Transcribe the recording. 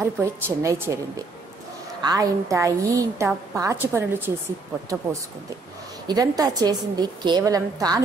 పారిపోయి చెన్నై చేరింది. ఆ ఇంట ఈ ఇంట పాచి పనులు చేసి పొట్టపోసుకుంది. ఇదంతా చేసింది కేవలం తాను.